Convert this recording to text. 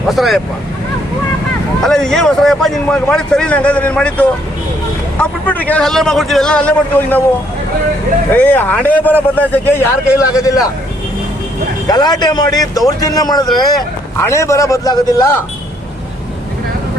ಹೊಸರಾಯಪ್ಪ. ಅಲ್ಲ, ಏನು ಹೊಸರಾಯಪ್ಪ, ನಿನ್ ಮಾಡಿದ್ ಸರಿ ಹಂಗಾದ್ರೆ ನೀನು ಮಾಡಿದ್ದು? ಬಿಟ್ಬಿಟ್ರಿ, ಕೆಲಸ ಅಲ್ಲೇ ಮಾಡ್ಕೊಡ್ತೀವಿ, ಎಲ್ಲ ಅಲ್ಲೇ ಮಾಡ್ತೀವಿ ಹೋಗಿ ನಾವು. ಏ, ಹಣೆ ಬರ ಬದಲಾಯಿಸಕ್ಕೆ ಯಾರ ಕೈಲಾಗೋದಿಲ್ಲ. ಗಲಾಟೆ ಮಾಡಿ ದೌರ್ಜನ್ಯ ಮಾಡಿದ್ರೆ ಹಣೆ ಬರ ಬದಲಾಗೋದಿಲ್ಲ.